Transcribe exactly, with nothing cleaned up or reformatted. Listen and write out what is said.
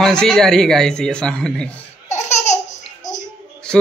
हंसी जा रही है गाइस ये सामने।